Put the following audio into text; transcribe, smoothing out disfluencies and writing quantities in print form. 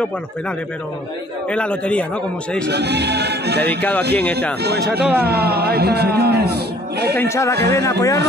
Pues los penales, pero es la lotería, ¿no? Como se dice. ¿Dedicado a quién está? Pues a toda esta hinchada que viene a apoyarnos.